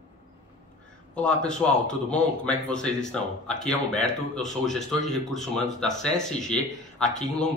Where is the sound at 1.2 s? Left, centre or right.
Centre.